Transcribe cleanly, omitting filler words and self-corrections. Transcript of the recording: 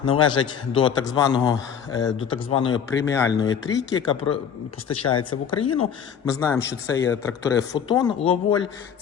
Належать до так званої преміальної трійки, яка постачається в Україну. Ми знаємо, що це є трактори Фотон, Ловоль.